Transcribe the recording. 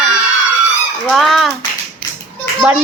વાહ.